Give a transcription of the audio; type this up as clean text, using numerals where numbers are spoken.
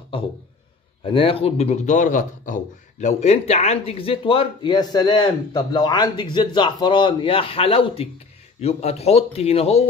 اهو، هناخد بمقدار غطا اهو. لو انت عندك زيت ورد يا سلام، طب لو عندك زيت زعفران يا حلاوتك، يبقى تحطي هنا هو.